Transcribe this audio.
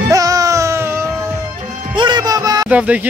उड़ी बाबा। तरफ देखिए।